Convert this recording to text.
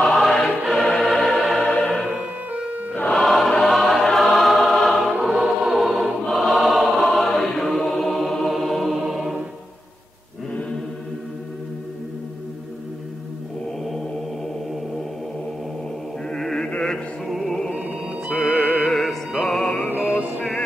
In exsulsis.